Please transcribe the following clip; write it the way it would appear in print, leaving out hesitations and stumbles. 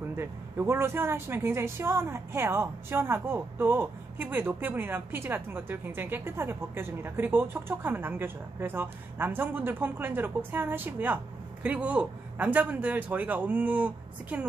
분들 요걸로 세안하시면 굉장히 시원해요. 시원하고 또 피부에 노폐물이나 피지 같은 것들 굉장히 깨끗하게 벗겨줍니다. 그리고 촉촉함은 남겨줘요. 그래서 남성분들 폼 클렌저를 꼭 세안하시고요. 그리고 남자분들 저희가 옴무 스킨.